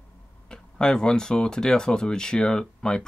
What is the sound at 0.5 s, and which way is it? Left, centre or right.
Speech, centre.